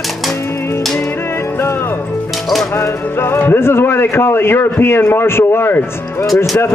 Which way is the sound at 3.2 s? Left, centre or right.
Left.